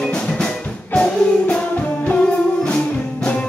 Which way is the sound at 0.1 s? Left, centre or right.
Centre.